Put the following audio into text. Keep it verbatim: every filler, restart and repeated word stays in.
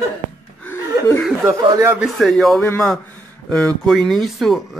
Zahvalio bi se i ovima e, koji nisu.